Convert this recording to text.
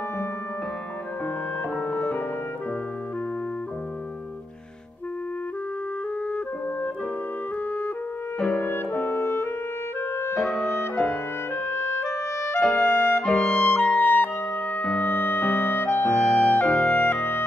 (no speech)